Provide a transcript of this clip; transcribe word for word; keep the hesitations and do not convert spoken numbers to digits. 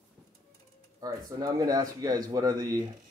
All right, so now I'm gonna ask you guys what are the